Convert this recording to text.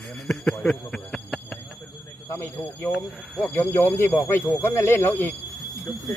ถ้าไม่ถูกโยม พวกโยมโยมที่บอกไม่ถูกก็ไม่เล่นเราอีก